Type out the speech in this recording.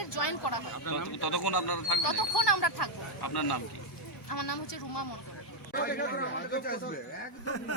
Join করা হয়। ততক্ষণ আপনারা থাকবেন? ততক্ষণ আমরা থাকবো। আপনার নাম কি? আমার নাম হচ্ছে রুমা মণ্ডল।